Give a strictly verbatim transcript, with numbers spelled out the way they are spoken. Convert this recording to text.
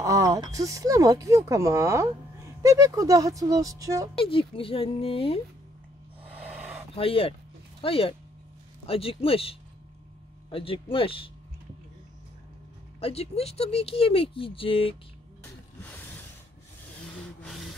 Aa, tıslamak yok ama. Bebek o da Hatılosçu. Acıkmış anne. Hayır. Hayır. Acıkmış. Acıkmış. Acıkmış tabii ki yemek yiyecek.